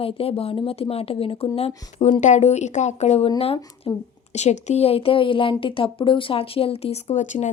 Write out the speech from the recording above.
అయితే భానుమతి మాట వినకుండా ఉంటాడు. ఇక అక్కడ ఉన్న శక్తి అయితే ఇలాంటి తప్పుడు సాక్ష్యాలు తీసుకువచ్చిన.